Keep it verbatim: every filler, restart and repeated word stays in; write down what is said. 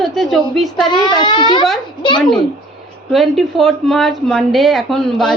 হচ্ছে চব্বিশ তারিখ, আজকে কি বার? Monday, twenty fourth March, Monday. এখন।